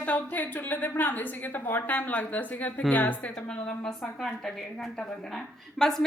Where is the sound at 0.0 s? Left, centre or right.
Left.